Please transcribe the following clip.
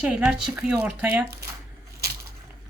Şeyler çıkıyor ortaya.